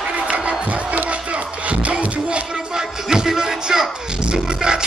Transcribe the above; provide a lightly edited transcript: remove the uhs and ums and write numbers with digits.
Anytime I pump you, I dump. Told you off of the mic, you be let it jump. Supernatural.